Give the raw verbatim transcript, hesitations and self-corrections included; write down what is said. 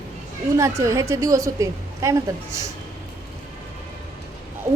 उन्हाचे ह्याचे दिवस होते, काय म्हणतात.